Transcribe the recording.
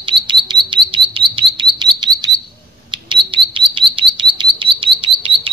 (no speech)